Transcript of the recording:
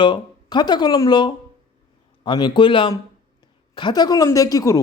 খাতা কলম ল। আমি কইলাম, খাতা কলম দিয়ে কি করু?